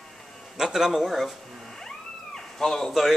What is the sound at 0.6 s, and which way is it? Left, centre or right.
Speech, centre.